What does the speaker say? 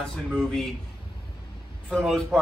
Movie, for the most part.